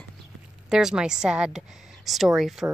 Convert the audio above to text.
There's my sad story for